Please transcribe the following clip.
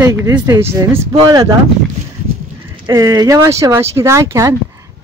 Sevgili izleyicilerimiz, bu arada yavaş yavaş giderken